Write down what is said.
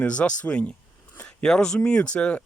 За свині. Я розумію, це.